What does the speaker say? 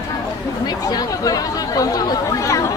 没几啊，广东的。